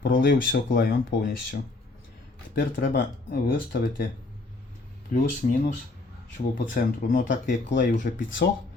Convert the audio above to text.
Пролив все клеєм повністю. Тепер треба виставити плюс-мінус, щоб по центру. Ну, так як клей вже підсох.